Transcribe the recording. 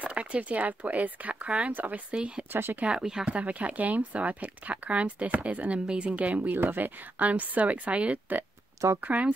Activity I've put is Cat Crimes. Obviously, Cheshire Cat, we have to have a cat game, so I picked Cat Crimes. This is an amazing game, we love it. And I'm so excited that Dog Crimes